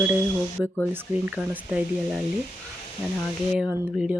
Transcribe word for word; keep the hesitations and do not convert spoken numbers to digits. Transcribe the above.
ಕಡೆ ಹೋಗಬೇಕು. ಅಲ್ಲಿ ಸ್ಕ್ರೀನ್ ಕಾಣಿಸ್ತಾ ಇದೆಯಲ್ಲ ಅಲ್ಲಿ. ನಾನು ಹಾಗೆ ಒಂದು ವಿಡಿಯೋ.